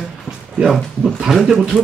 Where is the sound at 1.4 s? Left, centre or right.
Centre.